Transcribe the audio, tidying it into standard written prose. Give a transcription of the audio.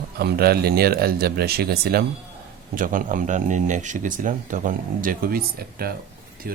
আমরা linear algebra শিখেছিলাম, যখন আমরা নির্ণায়ক শিখেছিলাম, তখন জেকোবিস একটা।